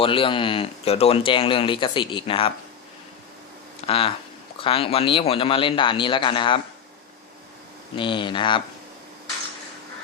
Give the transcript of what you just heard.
เดี๋ยวโดนแจ้งเรื่องลิขสิทธิ์อีกนะครับ ครั้งวันนี้ผมจะมาเล่นด่านนี้แล้วกันนะครับ นี่นะครับ